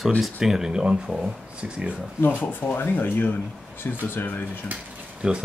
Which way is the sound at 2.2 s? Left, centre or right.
Left.